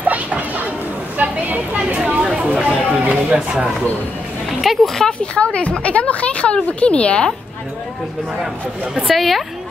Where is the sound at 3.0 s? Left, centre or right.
Right.